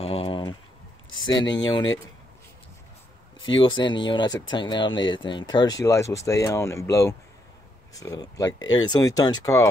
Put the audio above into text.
Sending unit, fuel sending unit. I took the tank down and everything. Courtesy lights will stay on and blow. So like as soon as you turn the car.